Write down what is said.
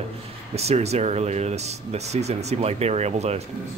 The series there earlier this season, it seemed like they were able to